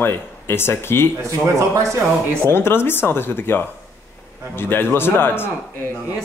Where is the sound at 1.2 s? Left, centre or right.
Right.